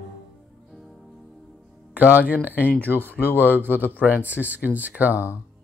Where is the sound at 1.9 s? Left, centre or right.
Right.